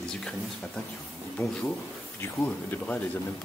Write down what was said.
Des Ukrainiens ce matin qui ont dit bonjour. Du coup, Déborah, elle les a même pas.